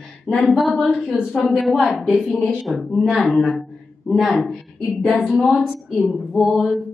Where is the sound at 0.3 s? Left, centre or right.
Centre.